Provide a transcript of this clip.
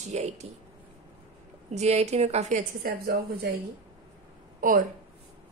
GIT में काफ़ी अच्छे से एब्जॉर्ब हो जाएगी और।